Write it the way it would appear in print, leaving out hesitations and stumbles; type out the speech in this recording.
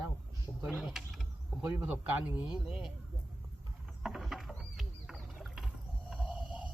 ผมเคยมีประสบการณ์อย่างนี้ นี่